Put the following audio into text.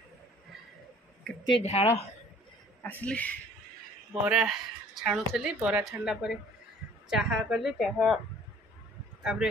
କେତେ ଝାଳ। ଆସିଲି, ବରା ଛାଣୁଥିଲି। ବରା ଛାଣିଲା ପରେ ଚାହା କଲି, ଚାହା ତାପରେ।